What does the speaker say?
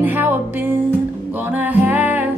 How I've been, I'm gonna have.